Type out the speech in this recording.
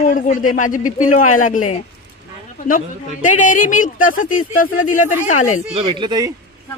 गोड गोड दे, माझे बीपी लो व्हायला लागले. नको ते डेअरी मिल्क, तसं तीच तसलं दिलं तरी चालेल. तुला भेटले ताई?